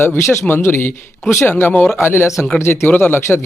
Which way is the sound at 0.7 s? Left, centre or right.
Left.